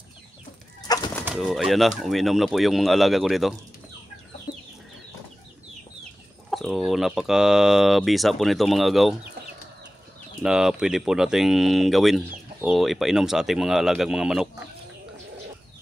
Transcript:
So ayan na, umiinom na po yung mga alaga ko dito. So napakabisa po nito mga agaw na pwede po nating gawin o ipainom sa ating mga alagang mga manok.